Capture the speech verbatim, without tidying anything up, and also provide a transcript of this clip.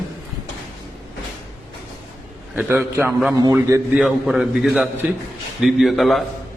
এটা হচ্ছে আমরা মূল গেট দিয়ে উপরের দিকে যাচ্ছি, দ্বিতীয় তলা।